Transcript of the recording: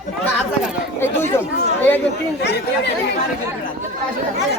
এই দুইজন, এই একজন, তিনজন।